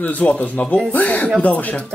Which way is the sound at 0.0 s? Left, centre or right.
Left.